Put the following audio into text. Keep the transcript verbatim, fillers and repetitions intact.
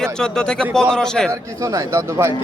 চোদ্দ থেকে পনেরো সের। কিছু নাই দাদু ভাই।